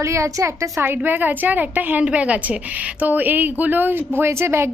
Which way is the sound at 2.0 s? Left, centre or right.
Right.